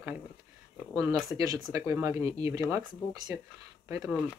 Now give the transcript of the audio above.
Вот. Он у нас содержится такой магний и в релакс-боксе, поэтому